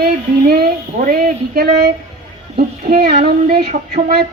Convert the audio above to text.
দিনে, ভোরে, বিকেলে, দুঃখে আনন্দে সবসময়।